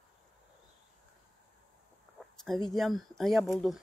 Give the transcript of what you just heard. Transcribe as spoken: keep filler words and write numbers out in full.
Videa. A ja budu.